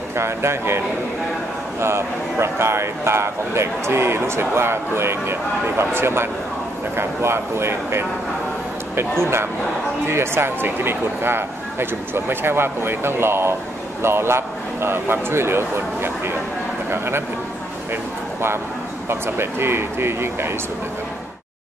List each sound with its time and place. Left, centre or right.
0.1 s speech: right
9.2 s speech: right
19.0 s speech: right